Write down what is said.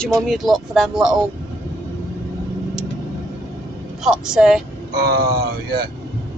Your mum, you'd look for them little pots of. Oh, yeah.